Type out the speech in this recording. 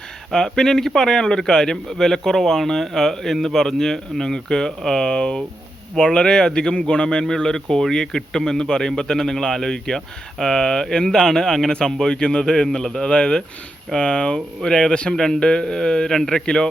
പിന്നെ എനിക്ക് പറയാനുള്ളൊരു കാര്യം, വിലക്കുറവാണ് എന്ന് പറഞ്ഞ് നിങ്ങൾക്ക് വളരെയധികം ഗുണമേന്മയുള്ളൊരു കോഴിയെ കിട്ടുമെന്ന് പറയുമ്പോൾ തന്നെ നിങ്ങൾ ആലോചിക്കുക, എന്താണ് അങ്ങനെ സംഭവിക്കുന്നത് എന്നുള്ളത്. അതായത് ഒരു ഏകദേശം 2-2.5 കിലോ.